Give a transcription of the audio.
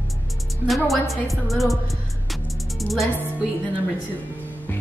Number one tastes a little less sweet than number two.